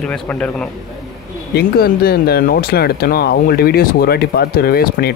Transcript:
Revise பண்ணிட்டு இருக்கணும். எங்கே வந்து இந்த நோட்ஸ்லாம் எடுத்தனோ அவங்கள்ட்ட வீடியோஸ் ஒரு வாட்டி பார்த்து ரிவைஸ் பண்ணிட்டு.